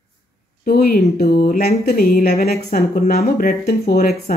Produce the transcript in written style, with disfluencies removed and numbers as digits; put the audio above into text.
2 into లెంగ్త్ని 11x అనుకున్నాము, బ్రెడ్త్ని 4x.